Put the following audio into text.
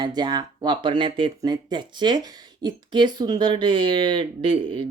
ज्या वापरण्यात येत नाहीत, त्याचे इतके सुंदर.